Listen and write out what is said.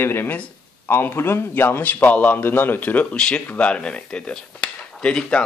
Devremiz ampulün yanlış bağlandığından ötürü ışık vermemektedir. Dedikten